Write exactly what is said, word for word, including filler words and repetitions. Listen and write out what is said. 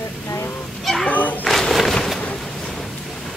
Nej.